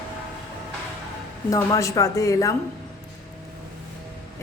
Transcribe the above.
9 মাস বাদে এলাম।